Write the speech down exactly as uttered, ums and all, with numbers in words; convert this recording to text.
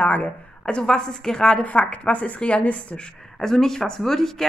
Also was ist gerade Fakt, was ist realistisch? Also nicht, was würde ich gerne,